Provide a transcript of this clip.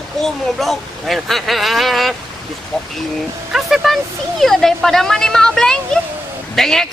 Kum goblok. Lain hehehe. Di fucking. Kasepan sieun daripada maneh mah obleng ih. Dengek.